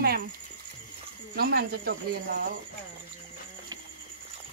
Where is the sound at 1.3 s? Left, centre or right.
Right.